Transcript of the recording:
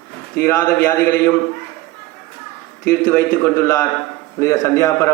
தீராத வியாதிகளையும் தீர்த்து வைத்துக் கொண்டுள்ளார் புனித சந்தியாப்பர்.